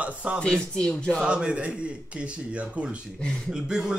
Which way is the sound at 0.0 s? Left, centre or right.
Right.